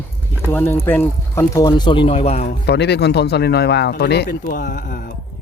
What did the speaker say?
อีกตัวหนึ่งเป็น control solenoid valve ตัวนี้เป็น control solenoid valve ตัวนี้ เป็นตัว